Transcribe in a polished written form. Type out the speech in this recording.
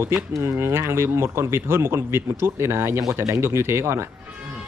Tiết ngang với một con vịt, hơn một con vịt một chút nên là anh em có thể đánh được như thế con ạ.